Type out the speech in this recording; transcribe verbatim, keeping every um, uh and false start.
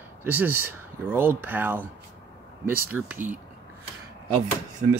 This is your old pal, Mister Pete of the